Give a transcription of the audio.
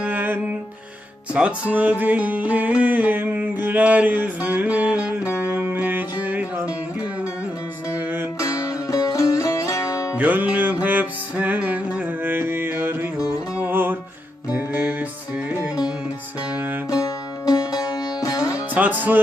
Tatlı dillim, güler yüzlüm, ceylan gözlüm. Gönlüm hep seni arıyor, nerelisin sen? Tatlı.